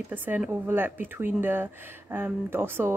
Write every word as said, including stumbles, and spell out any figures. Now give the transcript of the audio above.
Percent overlap between the um, dorsal.